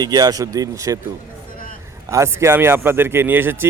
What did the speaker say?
গিয়াসউদ্দিন সেতু। আজকে আমি আপনাদেরকে নিয়ে এসেছি।